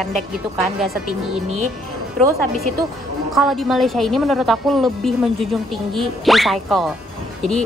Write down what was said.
Pendek gitu kan, gak setinggi ini. Terus habis itu kalau di Malaysia ini menurut aku lebih menjunjung tinggi recycle. Jadi